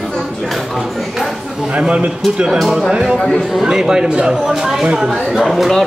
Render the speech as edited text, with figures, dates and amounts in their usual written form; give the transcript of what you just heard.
Einmal mit Pute und einmal mit Ei? Nee, beide mit Ei. Beide mit Ei. Remoulade.